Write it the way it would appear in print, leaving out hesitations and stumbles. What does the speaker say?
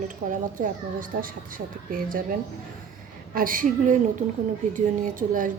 করা মাত্রই আপনারা তার সাথে সাথে পেয়ে যাবেন। আর শীঘ্রই নতুন কোনো ভিডিও নিয়ে চলে আসবো।